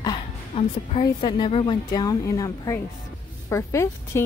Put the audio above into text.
I'm surprised that never went down in price. For 15.